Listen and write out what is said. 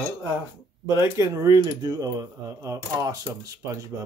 But I can really do a awesome SpongeBob.